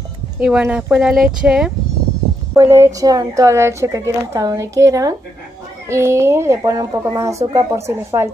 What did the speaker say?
Y bueno, después la leche. Después le echan toda la leche que quieran hasta donde quieran. Y le ponen un poco más de azúcar por si les falta.